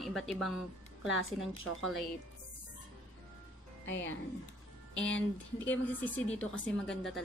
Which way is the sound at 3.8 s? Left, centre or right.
Left.